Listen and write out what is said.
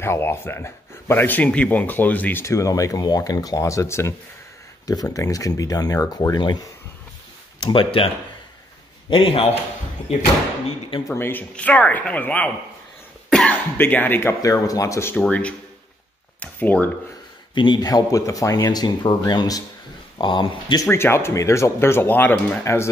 Palloff then. But I've seen people enclose these too, and they'll make them walk in closets, and different things can be done there accordingly. But anyhow, if you need information, sorry, that was loud. Big attic up there with lots of storage, floored. If you need help with the financing programs, just reach out to me. There's a lot of them.